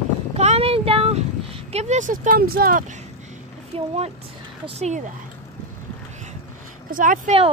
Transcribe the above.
Comment down, give this a thumbs up if you want to see that. Because I fell.